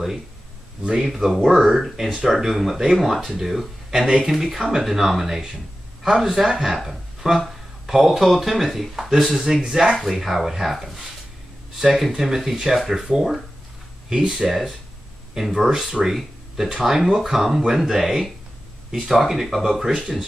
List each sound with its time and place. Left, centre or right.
1.0 s speech: centre
9.4 s speech: centre